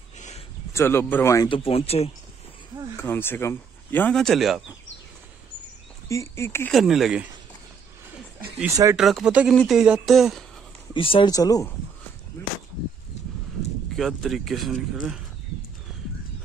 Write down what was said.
चलो भरवाई तो पहुंचे कम से कम। यहाँ कहाँ चले आप? ये करने लगे? इस साइड ट्रक पता कितनी तेज आते हैं, इस साइड चलो। क्या तरीके से निकले।